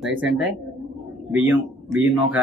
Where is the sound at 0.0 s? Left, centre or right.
Centre.